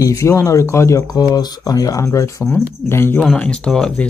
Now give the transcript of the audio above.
If you want to record your calls on your Android phone, then you want to install this.